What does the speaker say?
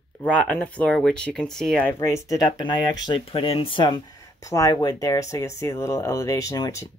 rot on the floor, which you can see I've raised it up, and I actually put in some plywood there, so you'll see a little elevation, which